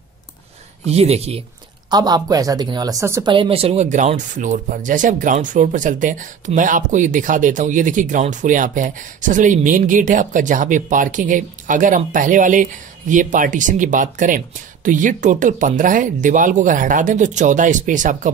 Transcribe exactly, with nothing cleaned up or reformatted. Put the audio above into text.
ये देखिए अब आपको ऐसा दिखने वाला। सबसे पहले मैं चलूंगा ग्राउंड फ्लोर पर। जैसे आप ग्राउंड फ्लोर पर चलते हैं तो मैं आपको ये दिखा देता हूँ। ये देखिए ग्राउंड फ्लोर यहाँ पे है। सबसे पहले ये मेन गेट है आपका, जहाँ पे पार्किंग है। अगर हम पहले वाले ये पार्टीशन की बात करें तो ये टोटल पंद्रह है। दीवार को अगर हटा दें तो चौदह स्पेस आपका।